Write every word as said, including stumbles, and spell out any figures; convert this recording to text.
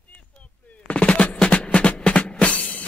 (no speech)